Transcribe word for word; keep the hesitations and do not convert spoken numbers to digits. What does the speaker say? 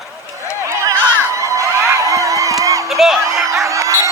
一波。